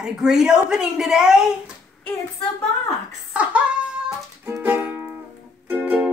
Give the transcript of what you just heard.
A great opening today. It's a box.